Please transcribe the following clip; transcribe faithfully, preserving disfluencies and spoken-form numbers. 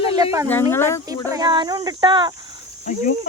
ഞങ്ങളെ ഞാനുണ്ട് ട്ടാ. അയ്യോ.